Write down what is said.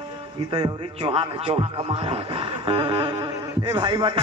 ई तो अउरी चोहा के चोहा का मारा। ए भाई बता।